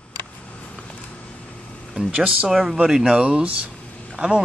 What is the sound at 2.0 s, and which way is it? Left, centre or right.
Speech, centre.